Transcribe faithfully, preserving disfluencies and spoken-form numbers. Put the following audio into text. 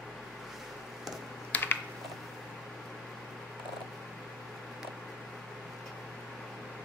(no speech)